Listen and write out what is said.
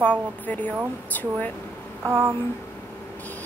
Follow-up video to it.